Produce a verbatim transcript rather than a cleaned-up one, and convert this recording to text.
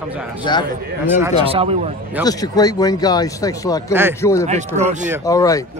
Comes at us. Exactly. No That's, that's just how we work. Yep. Just a great win, guys. Thanks a lot. Go Hey, enjoy the victory. All right.